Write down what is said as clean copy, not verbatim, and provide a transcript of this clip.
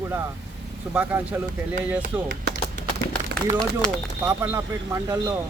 కూడా శుభాకాంక్షలు తెలియజేస్తూ, ఈరోజు పాపన్నపేట మండల్లో